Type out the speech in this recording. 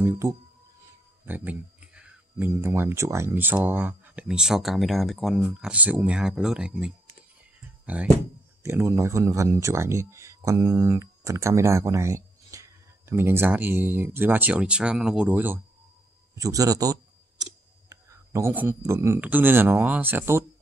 YouTube. Để mình ra ngoài mình chụp ảnh, mình so, để mình so camera với con HTC U12 Plus này của mình. Đấy, tiện luôn nói phần phần chụp ảnh đi. Con phần camera con này thì mình đánh giá thì dưới 3 triệu thì chắc nó vô đối rồi, chụp rất là tốt. Nó cũng không, tất nhiên là nó sẽ tốt.